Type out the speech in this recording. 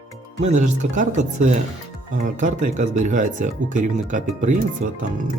Менеджерська карта — це карта, яка зберігається у керівника підприємства, там.